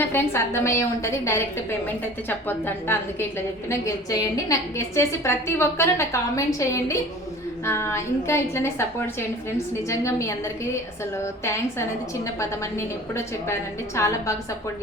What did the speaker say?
Friends, అర్థమయ్యే ఉంటుంది. Direct payment అయితే చెప్పొద్దంట, అందుకే ఇట్లా చెప్పిన. గెస్ చేయండి. నాకు గెస్ చేసి ప్రతి ఒక్కరు నాకు కామెంట్ చేయండి. ఇంకా ఇట్లనే సపోర్ట్ చేయండి ఫ్రెండ్స్. నిజంగా మీ అందరికీ అసలు thanks అనేది చిన్న పదం అని నేను ఎప్పుడో చెప్పానండి. చాలా బాగా సపోర్ట్.